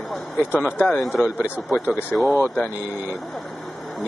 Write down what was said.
Esto no está dentro del presupuesto que se vota, ni